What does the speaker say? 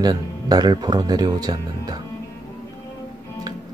나를 보러 내려오지 않는다.